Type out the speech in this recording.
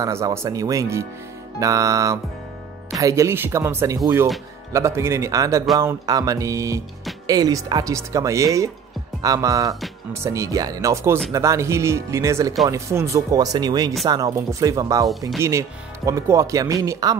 Za wasanii wengi, na haijalishi kama msanii huyo labda pengine ni underground ama ni A-list artist kama yeye ama msanii gani. Na of course nadhani hili linaweza likawa ni funzo kwa wasanii wengi sana wa Bongo Flava ambao pengine wamekuwa wakiamini ama